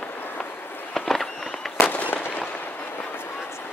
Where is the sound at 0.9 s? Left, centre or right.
Centre.